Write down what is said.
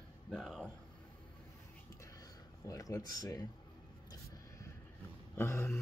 Now, like, let's see.